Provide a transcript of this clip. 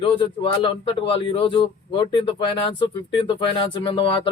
రోజు వాళ్ళ అంతటి వాళ్ళు ఈ రోజు 14th finance 15th finance మీద మాత్రం.